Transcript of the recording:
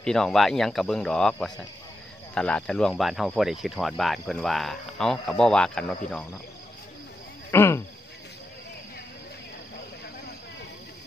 พี่น้องว่าอิหยังกะเบิ่งดอกว่าซั่น ตลาดตะลวงบ้านเฮาพอได้คิดฮอดบ้านเพิ่นว่า เอ้า ก็บ่ว่ากันเนาะพี่น้องเนาะ